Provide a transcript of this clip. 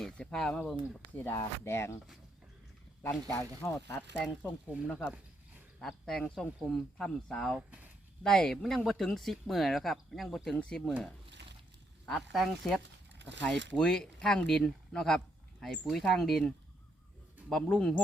จะพามาเบิ่งบักซีดาแดง หลังจากที่เราตัดแต่งทรงพุ่มนะครับ ตัดแต่งทรงพุ่มทำสาว ได้มันยังบ่ถึง10มื้อแล้วครับยังบ่ถึง10มื้อ ตัดแต่งเสร็จก็ให้ปุ๋ยทางดินเนาะครับให้ปุ๋ยทางดิน บำรุง